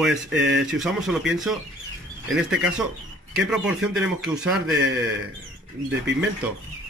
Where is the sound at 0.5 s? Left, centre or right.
Centre.